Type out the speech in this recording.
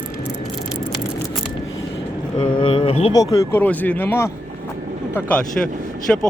Глибокої корозії нема. Ну, така, ще.